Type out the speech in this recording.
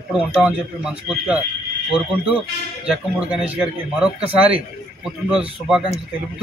ఎప్పుడు ఉంటామని చెప్పి మనస్ఫూర్తిగా కోరుకుంటూ జక్కంపూడి గణేష్ గారికి మరొక్కసారి పుట్టినరోజు శుభాకాంక్షలు తెలుపుతూ.